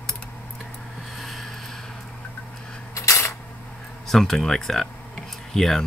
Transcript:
Something like that. Yeah,